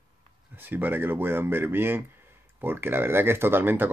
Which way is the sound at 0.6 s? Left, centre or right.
Right.